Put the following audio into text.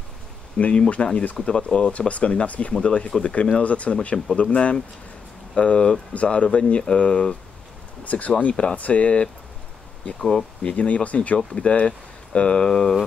Není možné ani diskutovat o třeba skandinávských modelech jako dekriminalizace nebo čem podobném. Zároveň sexuální práce je jako jediný vlastně job, kde